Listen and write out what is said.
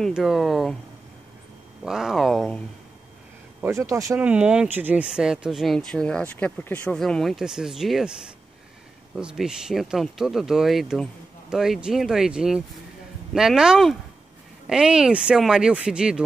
Lindo! Uau! Hoje eu tô achando um monte de inseto, gente. Acho que é porque choveu muito esses dias. Os bichinhos estão tudo doido. Doidinho, doidinho. Não é não? Hein, seu marido fedido?